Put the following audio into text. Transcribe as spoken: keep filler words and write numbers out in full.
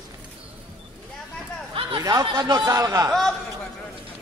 Cuidado cuando salga.